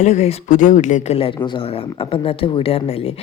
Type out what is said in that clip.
Hello guys, പുതിയ വീട്ടിലേക്ക് എല്ലാവർക്കും സ്വാഗതം. അപ്പം ഇന്നത്തെ വീഡിയോ പറഞ്ഞാൽ